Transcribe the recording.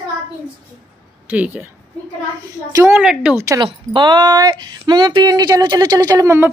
ठीक है। क्यों लड्डू? चलो बाय, मम्मा पियेंगे, चलो चलो चलो चलो मम्मा।